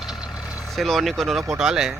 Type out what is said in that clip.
સેલો અનિકોનો રપોર્ટ હાલે.